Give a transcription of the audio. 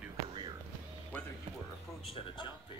New career. Whether you were approached at a job fair.